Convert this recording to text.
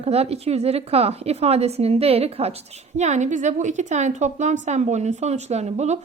Kadar 2 üzeri k ifadesinin değeri kaçtır? Yani bize bu iki tane toplam sembolünün sonuçlarını bulup